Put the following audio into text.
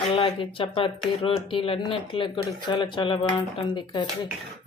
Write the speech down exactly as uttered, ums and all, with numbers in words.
అలాగే చపాతీ, రోటీలు అన్నిట్లో కూడా చాలా చాలా బాగుంటుంది కర్రీ.